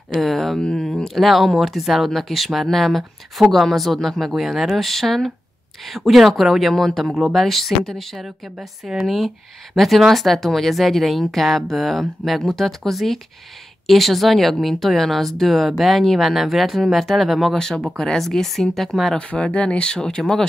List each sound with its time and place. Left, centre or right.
0.2 s a woman's voice: centre
17.6 s speech: centre
19.1 s speech: left